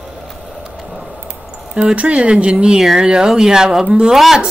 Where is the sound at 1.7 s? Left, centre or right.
Right.